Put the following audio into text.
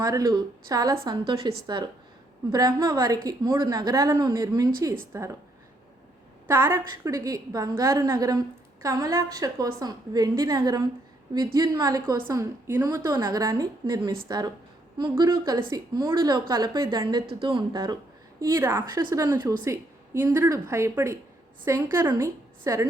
కుమారులు చాలా సంతోషిస్తారు. బ్రహ్మ వారికి 3 నగరాలను నిర్మించి ఇస్తారు. తారక్షకుడికి బంగారు నగరం, కమలాక్ష కోసం వెండి నగరం, విద్యున్మాలి కోసం ఇనుముతో నగరాన్ని నిర్మిస్తారు. ముగ్గురు కలిసి 3 లోకాలపై దండెత్తుతూ ఉంటారు. ఈ రాక్షసులను చూసి ఇంద్రుడు భయపడి శంకరుని శరణు.